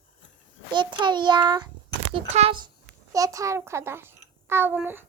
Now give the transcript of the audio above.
Yeter ya. Yeter. Yeter bu kadar. Al bunu.